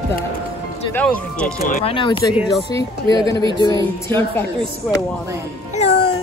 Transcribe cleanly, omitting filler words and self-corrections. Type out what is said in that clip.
That. Dude, that was ridiculous. Right now with Jacob Joshy, we are going to be doing Team Factory Square One. Hello.